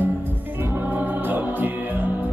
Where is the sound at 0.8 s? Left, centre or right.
Right.